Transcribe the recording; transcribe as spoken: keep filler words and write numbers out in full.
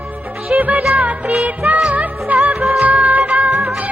शिवरात्रीचा उत्सव आला.